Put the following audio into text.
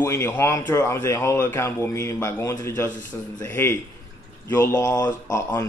Any harm to her. I'm saying hold her accountable, meaning by going to the justice system and say, hey, your laws are